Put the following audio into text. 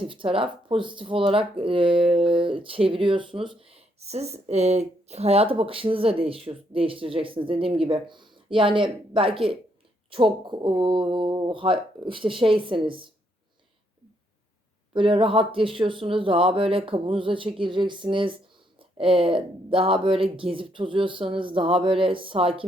Taraf pozitif olarak çeviriyorsunuz. Siz hayata bakışınızı da değiştireceksiniz dediğim gibi. Yani belki çok işte şeysiniz, böyle rahat yaşıyorsunuz, daha böyle kabuğunuza çekileceksiniz, daha böyle gezip tozuyorsanız, daha böyle sakin.